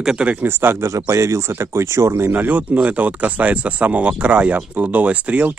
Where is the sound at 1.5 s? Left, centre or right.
Right.